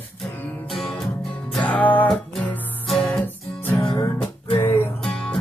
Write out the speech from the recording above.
Even darkness has turned to gray.